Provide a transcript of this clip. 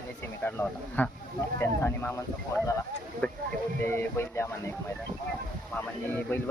Semi काढला होता. त्यांचा आणि मामांचा फोन झाला. ते बोलले, बैल द्या म्हणे एक मैदान. मामांनी बैल.